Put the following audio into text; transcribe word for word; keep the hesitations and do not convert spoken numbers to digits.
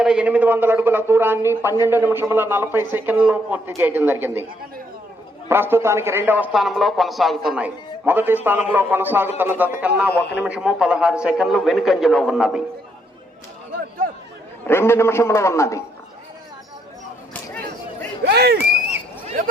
ఎనిమిది వందల అడుగుల దూరాన్ని పన్నెండు నిమిషముల నలభై సెకండ్లలో పూర్తి చేయడం జరిగింది. ప్రస్తుతానికి రెండవ స్థానంలో కొనసాగుతున్నాయి. మొదటి స్థానంలో కొనసాగుతున్న జత కన్నా ఒక నిమిషము పదహారు సెకండ్లు వెనుకంజలో ఉన్నది. రెండు నిమిషంలో ఉన్నది.